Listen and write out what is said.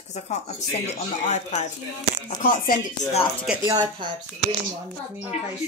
Because I can't. I have to send it on the iPad. I can't send it to that. I have to get the iPad, the green one, the communication.